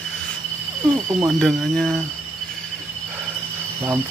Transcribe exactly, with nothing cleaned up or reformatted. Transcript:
Uh, pemandangannya, lampu.